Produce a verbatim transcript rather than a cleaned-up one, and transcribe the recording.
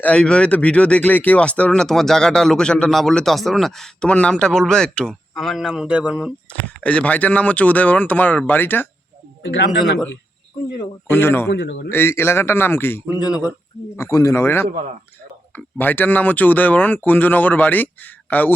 এইভাবে তো ভিডিও দেখলে কেউ আসতে পারবে না, তোমার জায়গাটা লোকেশনটা না বললে তো আসতে পারবে না। তোমার নামটা বলবে একটু? আমার নাম উদয় বর্মন। এই যে ভাইটার নাম হচ্ছে উদয় বর্মন, তোমার বাড়িটা? গ্রামটার নাম কি? কুঞ্জনগর। কুঞ্জনগর। এই এলাকাটার নাম কি? কুঞ্জনগর। কুঞ্জনগর না? ভাইটার নাম হচ্ছে উদয় বর্মন, কুঞ্জনগর বাড়ি। আহ,